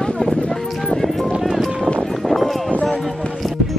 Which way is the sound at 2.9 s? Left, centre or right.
Centre.